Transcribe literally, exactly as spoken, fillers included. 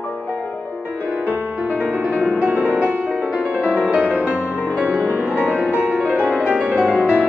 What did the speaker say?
(no speech)